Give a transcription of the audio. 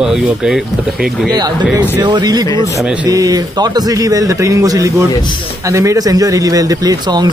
Your guide, the guides, they were really good. Amazing. They taught us really well. The training was really good. Yes. And they made us enjoy really well. They played songs.